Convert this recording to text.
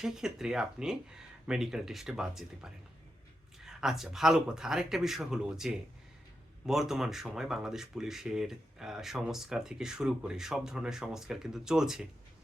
সেক্ষেত্রে আপনি মেডিকেল টেস্টে বাদ যেতে পারেন। আচ্ছা, ভালো কথা। আরেকটা বিষয় হলো যে বর্তমান সময় বাংলাদেশ পুলিশের সংস্কার থেকে শুরু করে সব ধরনের সংস্কার কিন্তু চলছে।